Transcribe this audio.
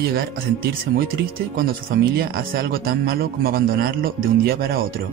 Llegar a sentirse muy triste cuando su familia hace algo tan malo como abandonarlo de un día para otro.